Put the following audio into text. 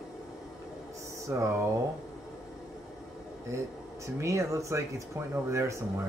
So, to me it looks like it's pointing over there somewhere.